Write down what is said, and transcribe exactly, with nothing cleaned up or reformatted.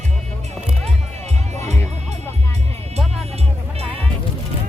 นี่